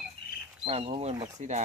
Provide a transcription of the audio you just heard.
บ้านผมเอิ้นบักสีดา